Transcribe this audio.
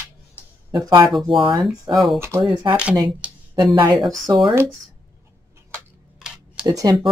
The Five of Wands. Oh, what is happening? The Knight of Swords. The Temperance.